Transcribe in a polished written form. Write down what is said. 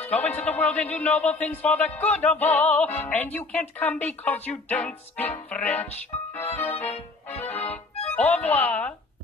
Go into the world and do noble things for the good of all. And you can't come because you don't speak French. Au revoir.